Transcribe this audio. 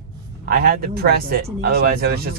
I had to press it, otherwise I was just